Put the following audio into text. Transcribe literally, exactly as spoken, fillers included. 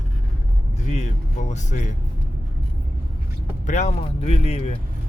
Дві полоси прямо, дві ліві.